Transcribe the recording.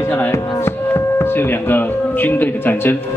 接下来是两个军队的战争。